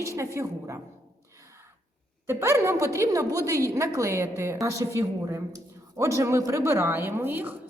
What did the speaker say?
Фігура. Тепер нам потрібно буде наклеїти наші фігури. Отже, ми прибираємо їх.